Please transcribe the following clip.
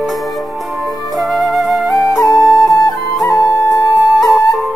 (no speech)